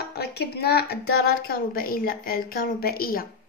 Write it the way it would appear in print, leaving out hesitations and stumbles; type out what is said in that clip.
ركبنا الدارة الكهربائية.